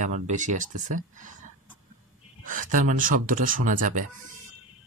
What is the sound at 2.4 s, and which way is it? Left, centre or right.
Speech, right.